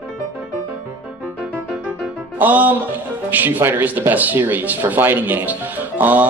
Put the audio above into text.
Street Fighter is the best series for fighting games.